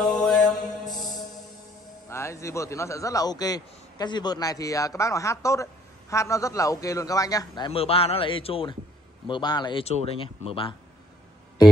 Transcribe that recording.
Đấy, reverb thì nó sẽ rất là ok. Cái reverb này thì các bác nào hát tốt đấy, hát nó rất là ok luôn các bác nhá. Đấy, M3 nó là echo này, M3 là echo đây nhé, M3.